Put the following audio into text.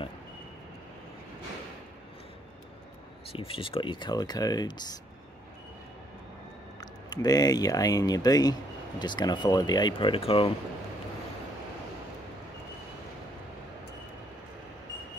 So you've just got your color codes there, your A and your B. I'm just going to follow the A protocol.